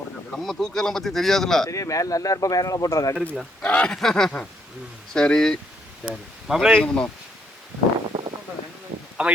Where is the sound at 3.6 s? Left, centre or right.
Centre.